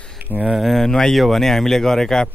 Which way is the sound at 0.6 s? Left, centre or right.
Centre.